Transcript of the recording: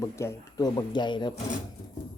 บักใหญ่ตัวบักใหญ่นะครับ